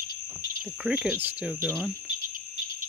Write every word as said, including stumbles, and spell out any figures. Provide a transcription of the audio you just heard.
The cricket's still going.